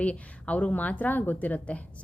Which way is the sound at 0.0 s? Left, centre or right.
Left.